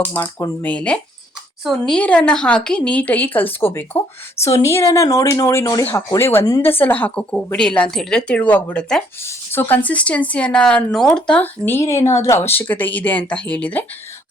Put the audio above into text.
ಮಾಡ್ಕೊಂಡ್ಮೇಲೆ ಸೊ ನೀರನ್ನು ಹಾಕಿ ನೀಟಾಗಿ ಕಲಿಸ್ಕೋಬೇಕು. ಸೊ ನೀರನ್ನು ನೋಡಿ ನೋಡಿ ನೋಡಿ ಹಾಕೊಳ್ಳಿ, ಒಂದೇ ಸಲ ಹಾಕೋಕೆ ಹೋಗ್ಬಿಡಿ, ಇಲ್ಲ ಅಂತ ಹೇಳಿದ್ರೆ ತೆಳುವಾಗ್ಬಿಡುತ್ತೆ. ಸೊ ಕನ್ಸಿಸ್ಟೆನ್ಸಿಯನ್ನು ನೋಡ್ತಾ ನೀರೇನಾದರೂ ಅವಶ್ಯಕತೆ ಇದೆ ಅಂತ ಹೇಳಿದರೆ.